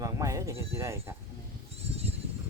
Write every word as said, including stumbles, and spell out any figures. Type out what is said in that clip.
หมากไม้แล้วจะเฮ็ดสิได้กะ